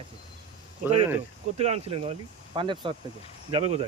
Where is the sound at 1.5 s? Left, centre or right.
Right.